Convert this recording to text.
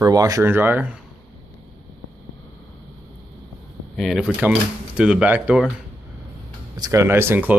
For a washer and dryer. And if we come through the back door, it's got a nice enclosed.